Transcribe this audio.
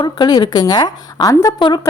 பொருட்கள் இருக்குங்க. அந்த பொருட்கள்.